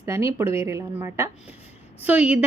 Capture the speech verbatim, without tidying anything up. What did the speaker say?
ఇప్పుడు వేరేలా అనమాట. సో ఇది.